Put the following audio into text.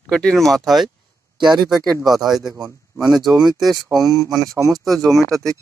কাঠির মাথায় carry packet বাঁধা হয় দেখুন, মানে জমিতে মানে সমস্ত জমিটাতে।